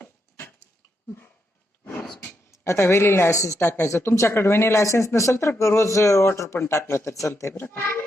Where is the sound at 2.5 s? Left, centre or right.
Left.